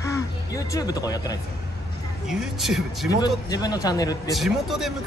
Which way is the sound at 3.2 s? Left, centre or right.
Centre.